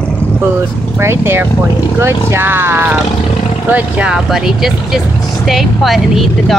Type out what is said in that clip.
Food right there for you. Good job. Good job, buddy. Just stay put and eat the dog.